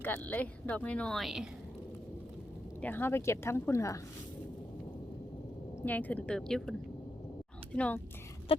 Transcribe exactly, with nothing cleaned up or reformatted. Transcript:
กันเลย ดอกน้อยๆ เดี๋ยวเราไปเก็บทั้งคุณค่ะใหญ่ขึ้นเติบอยู่พุ่นพี่น้องแต่